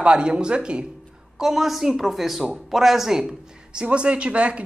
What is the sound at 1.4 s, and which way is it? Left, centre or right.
Speech, centre.